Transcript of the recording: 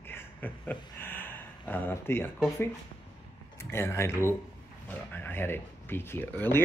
Tea and coffee, and I had a peek here earlier.